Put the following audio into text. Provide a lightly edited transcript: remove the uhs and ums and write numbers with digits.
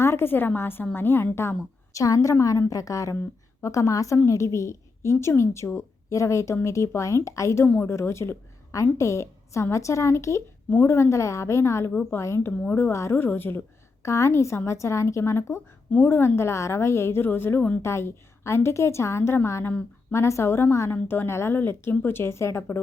మార్గశిర మాసం అని అంటాము. చాంద్రమానం ప్రకారం ఒక మాసం నిడివి ఇంచుమించు 29.53 రోజులు. అంటే సంవత్సరానికి 354.36 రోజులు. కానీ సంవత్సరానికి మనకు 365 రోజులు ఉంటాయి. అందుకే చాంద్రమానం మన సౌరమానంతో నెలలు లెక్కింపు చేసేటప్పుడు.